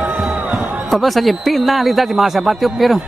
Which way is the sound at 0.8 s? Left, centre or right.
Centre.